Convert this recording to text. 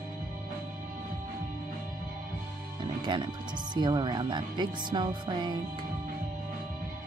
And again, it puts a seal around that big snowflake.